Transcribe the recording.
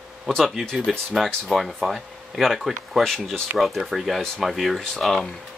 What's up YouTube, it's Max Volumify. I got a quick question just throw out there for you guys, my viewers.